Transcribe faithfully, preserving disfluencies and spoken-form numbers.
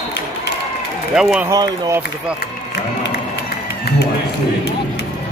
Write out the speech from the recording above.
That wasn't hardly no offensive foul.